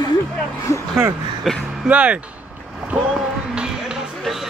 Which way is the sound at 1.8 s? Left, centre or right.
Right.